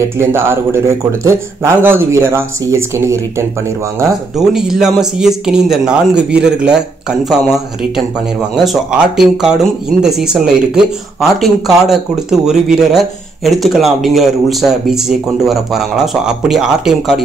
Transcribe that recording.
8லேருந்து 6 கோடி ரூபாய் கொடுத்து நான்காவது வீரராக சிஎஸ்கே அணி ரிட்டர்ன் பண்ணிடுவாங்க. தோனி இல்லாமல் சிஎஸ்கே அணி இந்த 4 வீரர்களை கன்ஃபார்மாக ரிட்டர்ன் பண்ணிடுவாங்க. ஸோ ஆர்டிஎம் கார்டும் இந்த சீசனில் இருக்குது. ஆர்டிஎம் கார்டை கொடுத்து ஒரு வீரரை எடுத்துக்கலாம் அப்படிங்கிற ரூல்ஸை பிசிசிஐ கொண்டு வர போகிறாங்களாம். ஸோ அப்படி ஆர்டிஎம் கார்டு